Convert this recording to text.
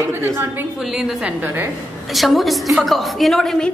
With it not being fully in the center, right? Shambhu, just fuck off. You know what I mean?